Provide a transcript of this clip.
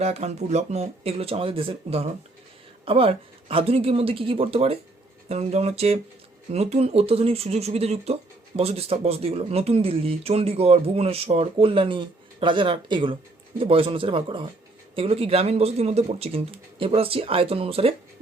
কানপুর, লখনৌ, এগুলো হচ্ছে আমাদের দেশের উদাহরণ। আবার আধুনিকের মধ্যে কী কী পড়তে পারে? যেমন হচ্ছে নতুন অত্যাধুনিক সুযোগ সুবিধাযুক্ত বসতিগুলো, নতুন দিল্লি, চণ্ডীগড়, ভুবনেশ্বর, কল্যাণী, রাজারহাট, এগুলো যে বয়স অনুসারে ভাগ করা হয়। এগুলো কি গ্রামীণ বসতির মধ্যে পড়ছে কিন্তু। এরপর আসছি আয়তন অনুসারে।